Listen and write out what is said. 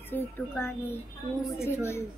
একটুখানি।